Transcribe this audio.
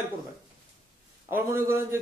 কোরবানি। আবার মনে করেন যে।